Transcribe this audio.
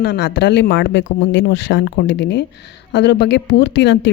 ನಾನು ಅದರಲ್ಲಿ ಮಾಡಬೇಕು ಮುಂದಿನ ವರ್ಷ ಅಂದ್ಕೊಂಡಿದ್ದೀನಿ. ಅದ್ರ ಬಗ್ಗೆ ಪೂರ್ತಿ ನಾನು.